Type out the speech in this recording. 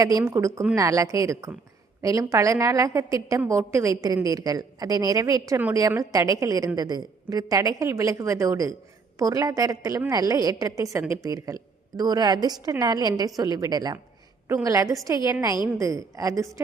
அதையும் கொடுக்கும் நாளாக இருக்கும். மேலும் பல நாளாக திட்டம் போட்டு வைத்திருந்தீர்கள், அதை நிறைவேற்ற முடியாமல் தடைகள் இருந்தது. இன்று தடைகள் விலகுவதோடு பொருளாதாரத்திலும் நல்ல ஏற்றத்தை சந்திப்பீர்கள். இது ஒரு அதிர்ஷ்ட நாள் என்றே சொல்லிவிடலாம். உங்கள் அதிர்ஷ்ட எண் 5, அதிர்ஷ்ட.